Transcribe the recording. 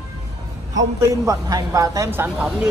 Thông tin vận hành và tem sản phẩm như.